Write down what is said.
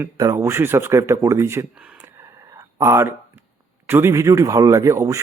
তারা অবশ্যই সাবস্ক্রাইবটা করে দিয়েছেন। আর যদি ভিডিওটি ভালো লাগে অবশ্যই।